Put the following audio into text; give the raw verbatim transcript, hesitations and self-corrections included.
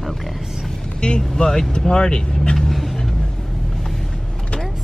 Focus. Like to party.